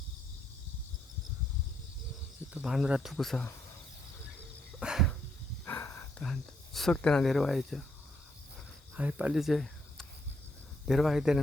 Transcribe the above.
또 마누라 두고서 또 한 추석 때나 내려와야죠. 아이, 빨리 이제 내려와야 되는.